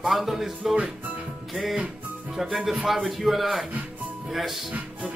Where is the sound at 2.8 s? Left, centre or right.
Centre.